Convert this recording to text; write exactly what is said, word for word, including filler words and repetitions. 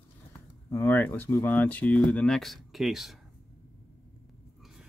All right, let's move on to the next case.